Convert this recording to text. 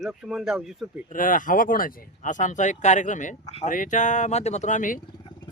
लक्ष्मण दावजी सुपे. तर हवा कोणाची असा आमचा एक कार्यक्रम आहे. तर याच्या माध्यमातून आम्ही.